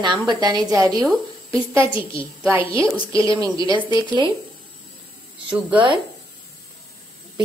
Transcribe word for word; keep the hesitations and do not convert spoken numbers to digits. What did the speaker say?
नाम बताने जा रही हूँ पिस्ता चिक्की। तो आइए उसके लिए हम इंग्रेडिएंट्स देख लें। शुगर,